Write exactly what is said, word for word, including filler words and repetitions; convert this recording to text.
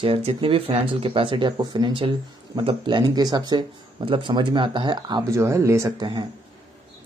Share जितनी भी financial capacity आपको फाइनेंशियल मतलब प्लानिंग के हिसाब से मतलब समझ में आता है, आप जो है ले सकते हैं।